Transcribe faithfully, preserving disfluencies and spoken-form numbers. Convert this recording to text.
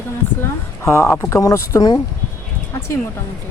আসসালাম। হ্যাঁ আপু, কেমন আছো তুমি? আছি মোটামুটি।